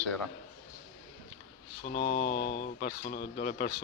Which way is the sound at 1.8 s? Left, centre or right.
Left.